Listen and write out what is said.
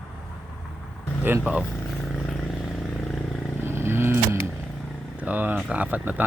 Ayun pa oh. So, nakaapat na tayo.